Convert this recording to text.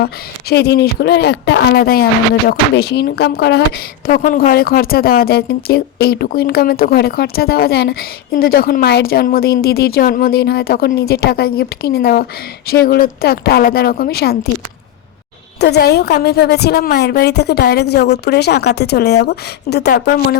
সেই জিনিসগুলোর একটা আলাদাই আনন্দ। যখন বেশি ইনকাম করা হয় তখন ঘরে খরচা দেওয়া যায়, কিন্তু এইটুকু ইনকামে তো ঘরে খরচা দেওয়া যায় না। কিন্তু যখন মায়ের জন্মদিন, দিদির জন্মদিন হয়, তখন নিজের টাকায় গিফট কিনে দেওয়া, সেগুলোর তো একটা আলাদা রকমই শান্তি। তো যাই হোক, আমি ভেবেছিলাম মায়ের বাড়ি থেকে ডাইরেক্ট জগৎপুরে এসে আঁকাতে চলে যাব, কিন্তু তারপর মনে